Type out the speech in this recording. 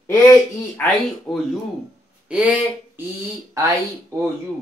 A E I O U, A E I O U।